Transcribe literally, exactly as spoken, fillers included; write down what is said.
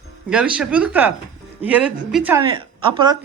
Yarış yapıyorduk da yere bir tane aparat.